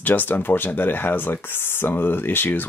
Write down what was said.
Just unfortunate that it has like some of the issues.